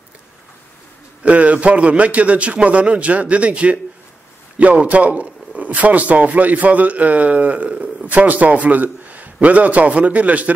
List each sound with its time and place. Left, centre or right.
1.2 s a man's voice: right